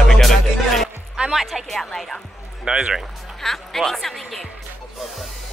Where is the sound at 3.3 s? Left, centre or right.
Centre.